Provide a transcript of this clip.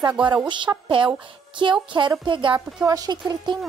Agora o chapéu que eu quero pegar, porque eu achei que ele tem